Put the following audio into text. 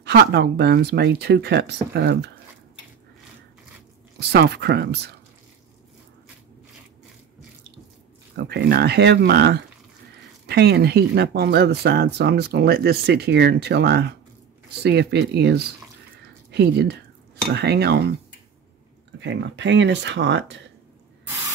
Hot dog buns made 2 cups of soft crumbs. Okay, now I have my pan heating up on the other side, so I'm just going to let this sit here until I see if it is heated. So hang on. Okay, my pan is hot.